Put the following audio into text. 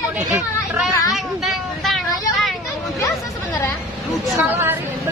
Teng teng teng. Ya udah, kita biasa sebenarnya. Kalau hari.